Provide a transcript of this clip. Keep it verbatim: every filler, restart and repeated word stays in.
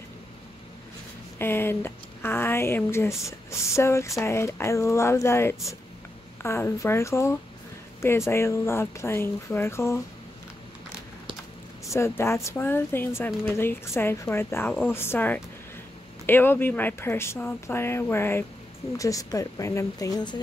And I am just so excited. I love that it's um, vertical because I love playing vertical. So that's one of the things I'm really excited for. That will start, it will be my personal planner where I just put random things in.